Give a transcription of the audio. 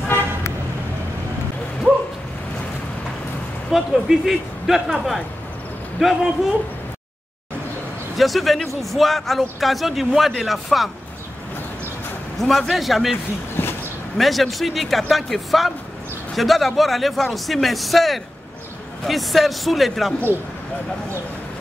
Vous, votre visite de travail. Devant vous, je suis venu vous voir à l'occasion du mois de la femme. Vous m'avez jamais vu. Mais je me suis dit qu'en tant que femme, je dois d'abord aller voir aussi mes sœurs qui servent sous les drapeaux.